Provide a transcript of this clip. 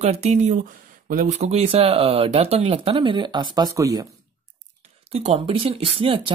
करती ही नहीं हो, मतलब उसको कोई ऐसा डर तो नहीं लगता ना मेरे आसपास कोई है। तो कॉम्पिटिशन इसलिए अच्छा।